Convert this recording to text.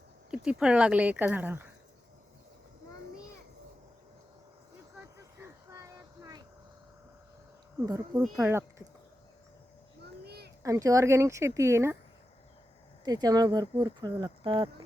किती फळ लागले एका झाडावर. भरपूर फळ लागते. आमची ऑर्गॅनिक शेती आहे ना, त्याच्यामुळे भरपूर फळं लागतात.